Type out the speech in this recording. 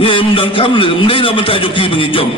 Ngim donkam, ym dei na bynta jong ki ba ngi jop.